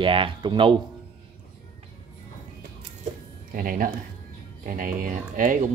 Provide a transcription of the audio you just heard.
Già trung nu. Cây này nó, cây này ế cũng.